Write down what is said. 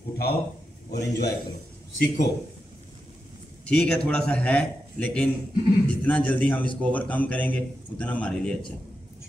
उठाओ और एंजॉय करो, सीखो। ठीक है, थोड़ा सा है, लेकिन जितना जल्दी हम इसको ओवरकम करेंगे उतना हमारे लिए अच्छा है।